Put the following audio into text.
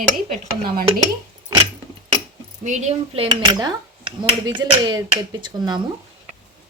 ఇది పెట్టుకుందామండి. Medium flame మీద 3 విజిల్ తెప్పించుకుందాము.